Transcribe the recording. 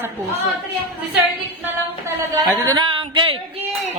Sa puso. Si Sir Dick na lang talaga. Ay, dito na ang cake.